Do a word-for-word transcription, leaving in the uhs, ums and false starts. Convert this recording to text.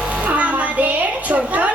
আমাদের ছোট।